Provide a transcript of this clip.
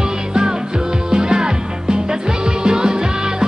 Frau, tu das, das regt mich total.